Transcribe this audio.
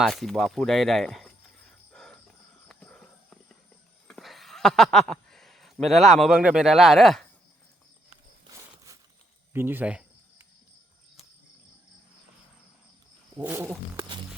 ารถสิบอกผู้ใดได้ เมดาล่ามาเบิ่งเด้อเมดาล่าเด้อ บินอยู่ไส โอ้โอ้โอ้